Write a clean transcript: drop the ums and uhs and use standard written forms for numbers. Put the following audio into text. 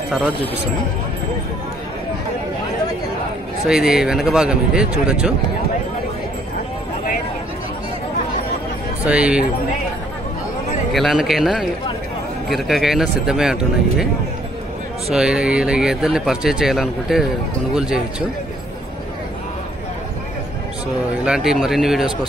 తర్వాత చూపిస్తాను. సో ఇది వెనక భాగం, ఇది చూడొచ్చు. సో ఇవి గెలానికైనా గిరకకైనా సిద్ధమే అంటున్నాయి ఇవి. సో ఇలా ఎద్దుల్ని పర్చేజ్ చేయాలనుకుంటే కొనుగోలు చేయొచ్చు. సో ఇలాంటి మరిన్ని వీడియోస్ కోసం.